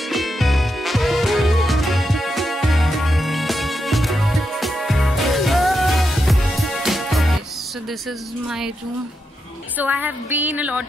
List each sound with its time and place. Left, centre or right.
0.1 s music: centre
9.8 s a woman's voice: centre